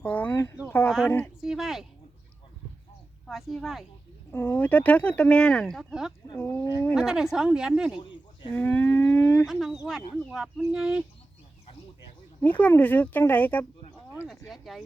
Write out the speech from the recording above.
ของ ลูก พ่อเพิ่น ซี่ไว้ พอซี่ไว้ โอ้ยตัวเถิกคือตัวแม่นั่น ตัวเถิก โอ้ยเนาะ มันจะได้2 เดือนด้วยนี่ อืม มันนังอ้วนมันอวบมันใหญ่ มีความรู้สึกจังใดกับ โอ้ยก็เสียใจ